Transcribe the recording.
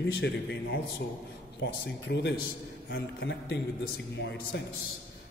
Emissary vein also passing through this and connecting with the sigmoid sinus.